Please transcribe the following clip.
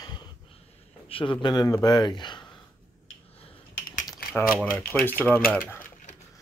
Should have been in the bag. When I placed it on that